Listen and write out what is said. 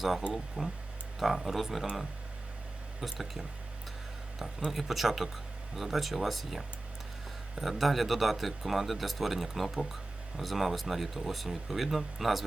Заголовком та розмірами ось такими. Так, ну і початок задачі у вас є. Далі додати команди для створення кнопок. Зима, весна, літо, осінь відповідно. Назви.